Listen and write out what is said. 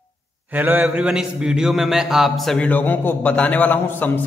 Hello everyone, इस video में मैं आप सभी लोगों को बताने वाला हूं।